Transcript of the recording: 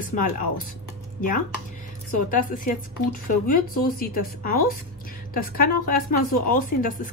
Mal aus. Ja, so, das ist jetzt gut verrührt. So sieht das aus. Das kann auch erstmal so aussehen, das ist